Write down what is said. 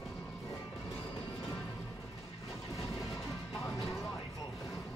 Unrivaled.